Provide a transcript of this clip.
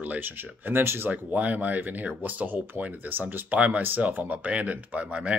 relationship. And then she's like, why am I even here? What's the whole point of this? I'm just by myself. I'm abandoned by my man.